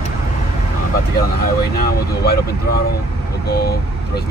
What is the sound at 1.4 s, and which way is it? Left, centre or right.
Speech, left.